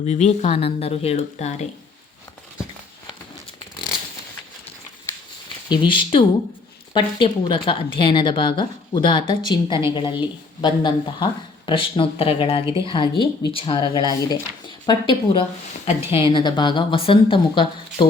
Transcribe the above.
ವಿವೇಕಾನಂದರು ಹೇಳುತ್ತಾರೆ. ಇವಿಷ್ಟು ಪಠ್ಯಪೂರಕ ಅಧ್ಯಯನದ ಭಾಗ ಉದಾತ್ತ ಚಿಂತನೆಗಳಲ್ಲಿ ಬಂದಂತಹ ಪ್ರಶ್ನೋತ್ತರಗಳಾಗಿದೆ, ಹಾಗೆಯೇ ವಿಚಾರಗಳಾಗಿದೆ. ಪಠ್ಯಪೂರ್ವ ಅಧ್ಯಯನದ ಭಾಗ ವಸಂತ ಮುಖ.